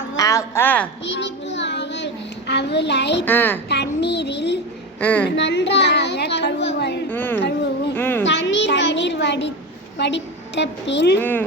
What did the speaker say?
ஆ. இனிப்பு அவல். அவலை தண்ணீரில் நன்றாக கழுவவும். தண்ணீர் வடித்த பின்.